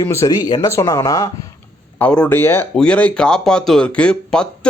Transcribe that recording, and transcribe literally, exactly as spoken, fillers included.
சரி என்ன சொன்னாங்கன்னா, அவருடைய உயிரை காப்பாற்றுவதற்கு பத்து.